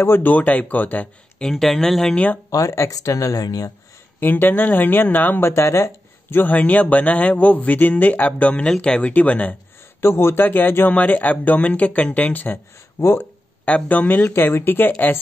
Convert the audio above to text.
वो दो टाइप का होता है, इंटरनल हर्निया और external hernia. Internal hernia नाम बता रहा है, जो हर्निया बना है वो with in the abdominal cavity बना है। तो होता क्या है, जो हमारे एब्डोमेन के कंटेंट्स हैं वो एब्डोमिनल कैविटी के ऐसे